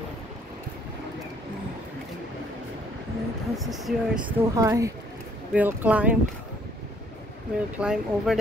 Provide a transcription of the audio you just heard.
Lighthouse is here is too high. We'll climb. We'll climb over.